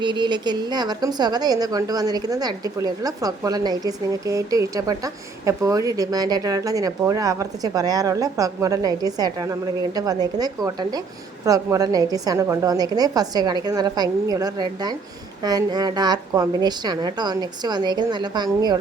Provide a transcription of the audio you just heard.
വീഡിയോയിലേക്ക് എല്ലാവർക്കും സ്വാഗതം. ഇന്ന് കൊണ്ടുവന്നിരിക്കുന്നത് അടിപൊളിയായിട്ടുള്ള frock model nighties. നിങ്ങൾക്ക് ഏറ്റവും ഇഷ്ടപ്പെട്ട, എപ്പോഴും ഡിമാൻഡായിട്ടുള്ള, ഞാൻ എപ്പോഴും ആവർത്തിച്ച് പറയാറുള്ള frock model nighties ആയിട്ടാണ് നമ്മൾ വീണ്ടും വന്നേക്കുന്നത്. കോട്ടന്റെ ഫ്രോക്ക് മോഡൽ നൈറ്റീസാണ് കൊണ്ടുവന്നേക്കുന്നത്. ഫസ്റ്റ് കാണിക്കുന്നത് നല്ല ഭംഗിയുള്ള red and dark കോമ്പിനേഷനാണ് കേട്ടോ. നെക്സ്റ്റ് വന്നേക്കുന്നത് നല്ല ഭംഗിയുള്ള